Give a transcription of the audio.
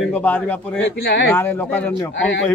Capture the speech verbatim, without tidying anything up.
ବାହାରିବା ପରେ ଗାଁରେ ଲୋକାରଣ୍ୟ, କଣ କହିବେ?